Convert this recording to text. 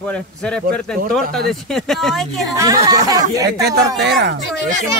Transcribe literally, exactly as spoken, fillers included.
Por ser experta en tortas, decía. No, es que no. Es que tortera. Es que